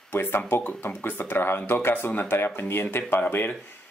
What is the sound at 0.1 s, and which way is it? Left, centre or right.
Speech, left.